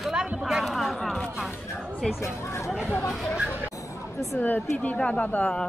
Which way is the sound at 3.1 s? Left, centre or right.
Centre.